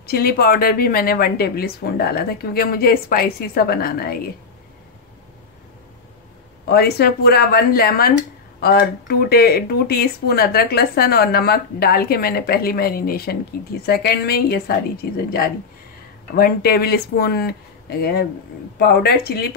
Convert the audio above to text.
Chilli powder भी मैंने 1 table spoon डाला था क्योंकि मुझे स्पाइसी सा बनाना है ये। और इसमें पूरा 1 लेमन और 2 टीस्पून अदरक लहसुन और नमक डाल के मैंने पहली मैरिनेशन की थी। सेकंड में ये सारी चीज़ें जारी। 1 table spoon powder chilli.